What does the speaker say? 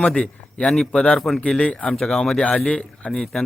मध्ये यांनी पदार्पण केले, आमच्या गावामध्ये आले आणि.